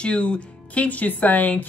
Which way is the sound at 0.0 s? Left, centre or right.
Left.